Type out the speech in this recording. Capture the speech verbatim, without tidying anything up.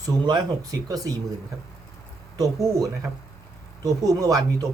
สูงร้อยหกสิบก็สี่หมื่นครับ ตัวผู้นะครับ ตัวผู้เมื่อวานมีตัว